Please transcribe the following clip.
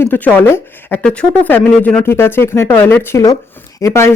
কিন্তু চলে, একটা ছোট ফ্যামিলির জন্য ঠিক আছে। এখানে টয়লেট ছিল, এ পাশ।